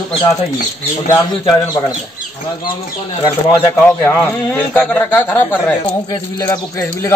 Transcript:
50 है ये और डाल दो 4 जन बगल में। हमारे गांव में कौन है? अगर तुम कहो कि हाँ क्या कर रहा है, खराब कर रहा है, वो केस भी लगा, वो केस भी लगा।